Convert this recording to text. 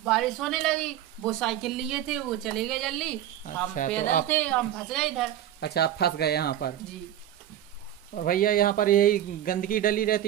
बारिश होने लगी, वो साइकिल लिए थे, वो चले गए जल्दी। हम पैदल थे, हम फंस गए इधर। अच्छा, आप फंस गए यहाँ पर। जी। और भैया यहाँ पर यही गंदगी डली रहती।